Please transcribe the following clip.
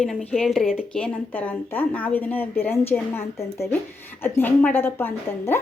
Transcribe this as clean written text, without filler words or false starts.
ನಮಗೆ ಹೇಳ್ರಿ ಅದಕ್ಕೆ ಏನಂತಾರ ಅಂತ. ನಾವು ಇದನ್ನು ಬಿರಂಜಿ ಅನ್ನ ಅಂತಂತೀವಿ. ಅದನ್ನ ಹೆಂಗೆ ಮಾಡೋದಪ್ಪ ಅಂತಂದ್ರೆ.